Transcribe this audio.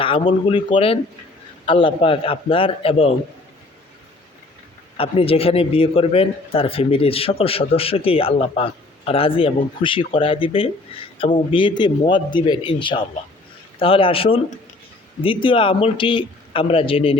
আমলগুলি করেন, আল্লাহ পাক আপনার এবং আপনি যেখানে বিয়ে করবেন তার ফ্যামিলির সকল সদস্যকেই আল্লাহ পাক রাজি এবং খুশি করায় দিবে এবং বিয়েতে মত দিবেন ইনশাআল্লাহ। তাহলে আসুন দ্বিতীয় আমলটি আমরা জেনে।